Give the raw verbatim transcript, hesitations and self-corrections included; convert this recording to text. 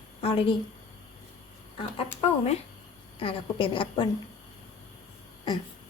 เอาเลยดี เอาแอปเปิลไหม อ่ะแล้วกูเปลี่ยนเป็นแอปเปิล อ่ะ